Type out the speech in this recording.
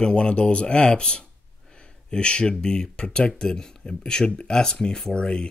One of those apps, it should be protected. It should ask me for a